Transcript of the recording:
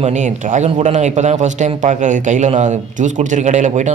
மணி. Dragon ஃப்ரூட்டை நாங்கள் இப்போ தான் ஃபஸ்ட் டைம் பார்க்க. கையில் நான் ஜூஸ் குடிச்சிருக்க கடையில் போயிட்டு.